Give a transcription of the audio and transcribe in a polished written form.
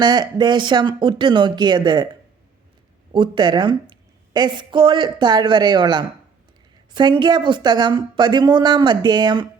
ദേശം ഉറ്റുനോക്കിയത്? ഉത്തരം: എസ്കോൽ താഴ്വരയോളം. സംഖ്യാപുസ്തകം 13-ാം അധ്യായം.